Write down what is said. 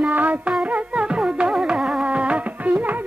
నా సరసపు దొర.